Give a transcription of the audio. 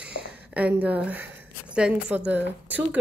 And then for the two